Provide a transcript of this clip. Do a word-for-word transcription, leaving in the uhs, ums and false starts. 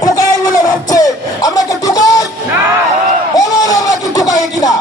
টুকাই বলে ভাবছে। আমরা কি টুকাই? বলুন, আমরা কি টুকাই কিনা?